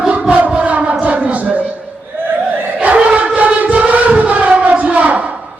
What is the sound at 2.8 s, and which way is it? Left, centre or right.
Crowd, right.